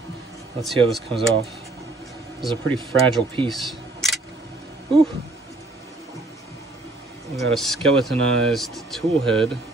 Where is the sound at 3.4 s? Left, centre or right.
Centre.